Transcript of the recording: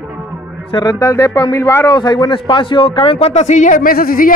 Se renta el depa en 1000 varos, hay buen espacio. ¿Caben cuántas sillas, mesas y sillas?